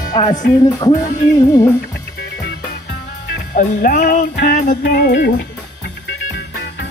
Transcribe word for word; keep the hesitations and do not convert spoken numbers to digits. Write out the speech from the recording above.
I should have quit you a long time ago.